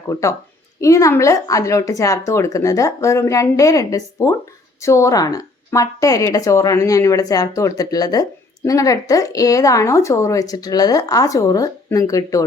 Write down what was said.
കേട്ടോ. ഇനി നമ്മൾ അതിലോട്ട് ചേർത്ത് കൊടുക്കുന്നത് വെറും 2 സ്പൂൺ ചോറാണ്. മട്ട അരിയുടെ ചോറാണ് ഞാനിവിടെ ചേർത്ത് കൊടുത്തിട്ടുള്ളത്. നിങ്ങളുടെ അടുത്ത് ഏതാണോ ചോറ് വെച്ചിട്ടുള്ളത് ആ ചോറ് നിങ്ങൾക്ക് ഇട്ട് കൊടുക്കാം.